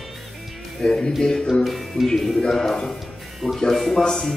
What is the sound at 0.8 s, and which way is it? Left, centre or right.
Speech, centre.